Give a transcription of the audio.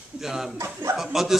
Odd.